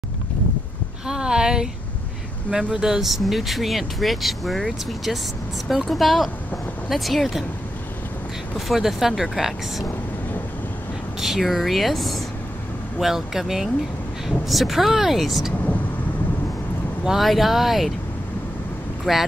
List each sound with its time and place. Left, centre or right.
1.0 s a woman's voice: centre
8.5 s speech: centre
11.1 s speech: centre
17.0 s speech: centre
19.1 s speech: centre